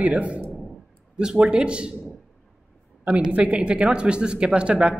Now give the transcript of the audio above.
Vref, this voltage, I mean, if I cannot switch this capacitor back